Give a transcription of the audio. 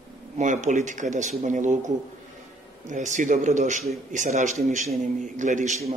Moja politika je da su u Banja Luku svi dobrodošli i sa različitim mišljenjem i gledištima.